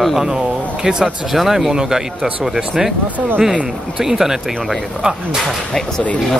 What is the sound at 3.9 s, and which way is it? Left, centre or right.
Speech, centre.